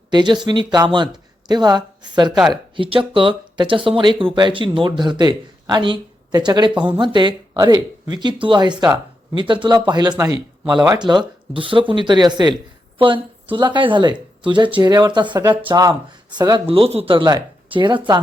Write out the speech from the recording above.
तेजस्विनी कामत. तेव्हा सरकार ही चक्क त्याच्यासमोर 1 रुपयाची नोट धरते आणि त्याच्याकडे पाहून म्हणते, अरे विकी, तू आहेस का? मी तर तुला पाहिलंच नाही, मला वाटलं दुसरं कुणीतरी असेल. पण तुला काय झालंय? तुझ्या चेहऱ्यावरचा सगळा चाम, सगळा ग्लोच उतरलाय, चेहरा चांगला.